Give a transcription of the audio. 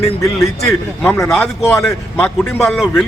Bill ఇచ్చి మమ్మల్ని ఆదుకోవాలి. మా కుటుంబాల్లో.